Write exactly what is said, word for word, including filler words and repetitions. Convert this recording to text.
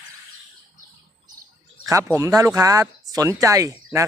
ครับผมถ้าลูกค้าสนใจนะ